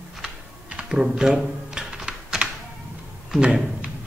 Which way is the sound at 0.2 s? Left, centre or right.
Centre.